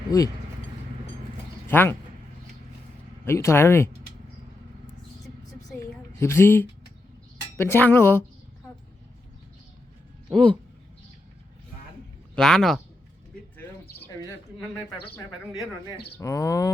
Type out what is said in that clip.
อุ้ย ช่าง อายุเท่าไหร่แล้วนี่ 14ครับ 14เป็นช่างแล้วเหรอ ครับ อู้ หลานเหรอ ปิดเทอมเอ้ยไม่ใช่มันไม่ไปโรงเรียนหรอเนี่ย อ๋อ